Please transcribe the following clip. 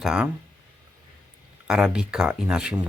Arabika inaczej.